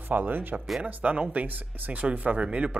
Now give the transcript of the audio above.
Falante apenas, tá? Não tem sensor de infravermelho.